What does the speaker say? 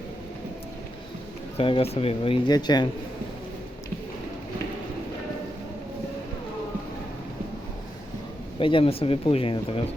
Którego sobie wyjdziecie. Wejdziemy sobie później do tego.